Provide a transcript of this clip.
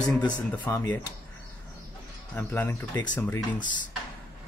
Using this in the farm yet. I'm planning to take some readings.